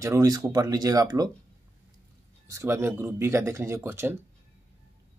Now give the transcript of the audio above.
जरूर इसको पढ़ लीजिएगा आप लोग। उसके बाद में ग्रुप बी का देख लीजिए क्वेश्चन।